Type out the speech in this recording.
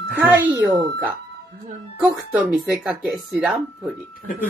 太陽が濃くと見せかけ知らんぷり。